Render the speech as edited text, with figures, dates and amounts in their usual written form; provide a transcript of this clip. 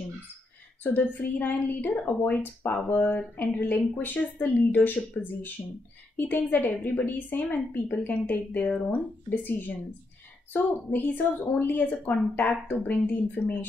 So the Freerian leader avoids power and relinquishes the leadership position. He thinks that everybody is same and people can take their own decisions. So he serves only as a contact to bring the information.